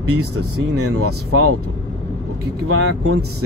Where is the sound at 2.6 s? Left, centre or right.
Right.